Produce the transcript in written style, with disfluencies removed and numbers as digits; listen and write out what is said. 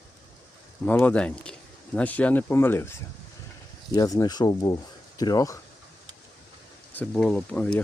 Молоденький. Значить, я не помилився. Я знайшов був трьох. Це було, я.